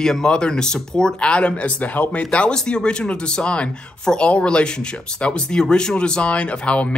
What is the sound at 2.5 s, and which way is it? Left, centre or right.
Speech, centre.